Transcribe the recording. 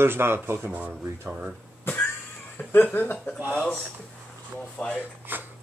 There's not a Pokemon, retard. Miles, you wanna fight?